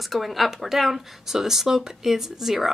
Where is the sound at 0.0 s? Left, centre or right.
Centre.